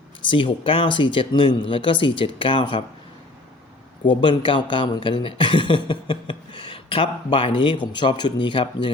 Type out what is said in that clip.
469 471 แล้วก็ 479 ครับ กลัวเบิ้ล99 เหมือนกันนี่แหละ ครับบ่ายนี้ผมชอบชุดนี้ครับยัง